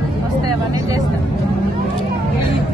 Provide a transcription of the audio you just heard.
వస్తాయి, అవన్నీ చేస్తాం.